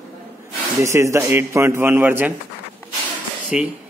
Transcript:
This is the 8.1 version. See.